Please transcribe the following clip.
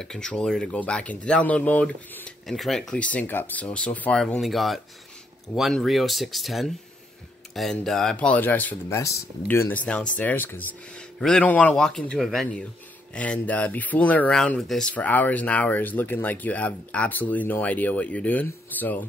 Controller to go back into download mode and correctly sync up. So far I've only got one Rheo 610, and I apologize for the mess. I'm doing this downstairs because I really don't want to walk into a venue and be fooling around with this for hours and hours looking like you have absolutely no idea what you're doing. So